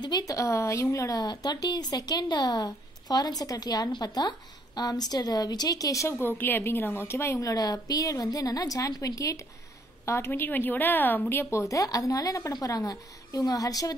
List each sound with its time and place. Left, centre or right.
0.2 s a woman's voice: left
6.1 s a woman's voice: left
7.4 s speech: left
10.0 s speech: left